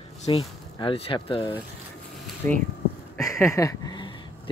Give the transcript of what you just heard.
See, I just have to, see?